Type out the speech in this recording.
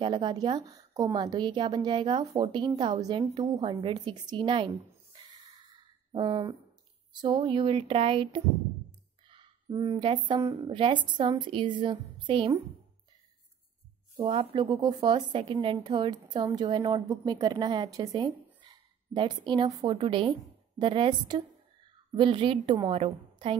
क्या लगा दिया, कोमा। तो ये क्या बन जाएगा, 14,269। So you will try it. Rest sums is same. तो आप लोगों को first, second and third sum जो है नोटबुक में करना है अच्छे से। That's enough for today. The rest will read tomorrow. Thank.